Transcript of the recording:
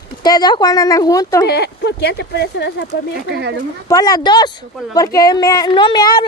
Ustedes dos cuando andan juntos. ¿Por quién te parece la por mí? Por las dos. Porque no me hablan.